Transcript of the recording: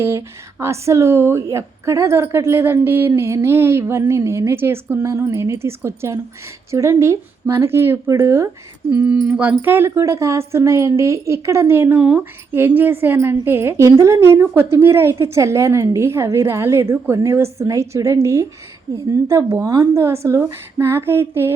అసలు ఎక్కడా దొరకట్లేదండి. నేనే ఇవన్నీ నేనే చేసుకున్నాను, నేనే తీసుకొచ్చాను. చూడండి, మనకి ఇప్పుడు వంకాయలు కూడా కాస్తున్నాయండి. ఇక్కడ నేను ఏం చేశానంటే ఇందులో నేను కొత్తిమీర అయితే చల్లానండి. అవి రాలేదు, కొన్ని వస్తున్నాయి. చూడండి ఎంత బాగుందో అసలు. నాకైతే.